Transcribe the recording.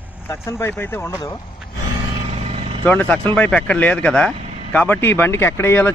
Suction pipe అయితే ఉండదు. చూడండి, సక్షన్ పైప్ ఎక్కడ లేదు కదా, కాబట్టి ఈ బండికి ఎక్కడ వేయాలో.